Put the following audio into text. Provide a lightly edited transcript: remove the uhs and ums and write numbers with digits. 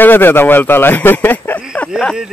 थियो त मैले तँलाई।